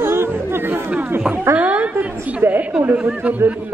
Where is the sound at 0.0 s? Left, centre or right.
Right.